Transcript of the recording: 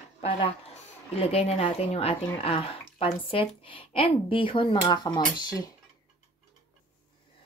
Para ilagay na natin yung ating pansit and bihon, mga kamamshi.